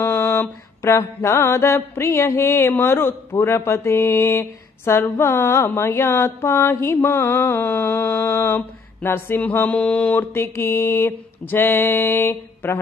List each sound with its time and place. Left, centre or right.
0.0 s mantra: left
2.8 s speech: left
8.5 s mantra: left
10.3 s speech: left